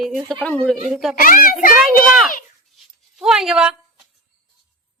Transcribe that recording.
இதுக்கப்புறம் இங்க வா, இங்க வா, போ, இங்க வா.